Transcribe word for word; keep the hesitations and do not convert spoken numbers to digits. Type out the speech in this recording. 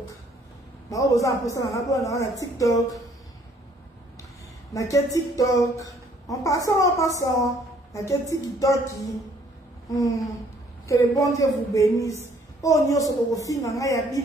Bao boza na mposa na nga, bona nanga na TikTok. Nake TikTok en passant, en passant, nake TikTok. mm. Que le bon Dieu vous bénisse. Oyo nyonso bokofinga ngai ya.